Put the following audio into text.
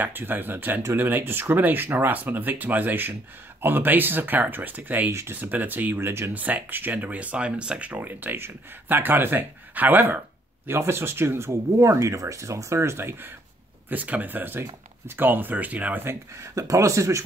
Act 2010 to eliminate discrimination, harassment and victimisation on the basis of characteristics, age, disability, religion, sex, gender reassignment, sexual orientation, that kind of thing. However, the Office for Students will warn universities on Thursday, this coming Thursday, it's gone Thursday now, I think, that policies which